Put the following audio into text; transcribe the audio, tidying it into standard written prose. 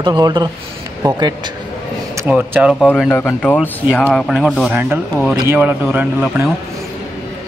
Holder, pocket और चारों power window controls. यहाँ अपने को डोर हैंडल और ये वाला डोर हैंडल अपने को।